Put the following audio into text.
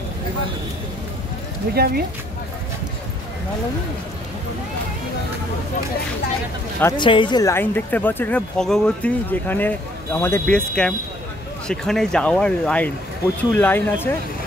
আচ্ছা, এই যে লাইন দেখতে পাচ্ছ, এখানে ভগবতী, যেখানে আমাদের বেস ক্যাম্প, সেখানে যাওয়ার লাইন, প্রচুর লাইন আছে।